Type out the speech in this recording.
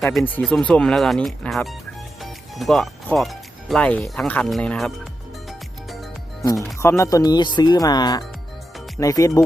กลายเป็นสีส้มๆแล้วตอนนี้นะครับ ผมก็ครอบไล่ทั้งคันเลยนะครับ ครอบน็อตตัวนี้ซื้อมา ใน Facebook.